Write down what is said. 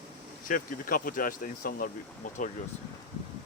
Şef gibi kapıcı aç da insanlar bir motor görsün.